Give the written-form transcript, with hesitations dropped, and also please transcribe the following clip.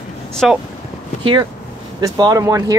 So here, this bottom one here.